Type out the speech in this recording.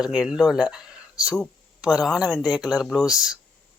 எல்லோவில் சூப்பரான வெந்தய colour blouse.